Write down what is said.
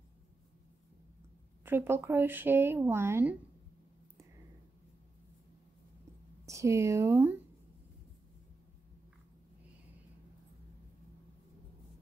Triple crochet, 1, 2,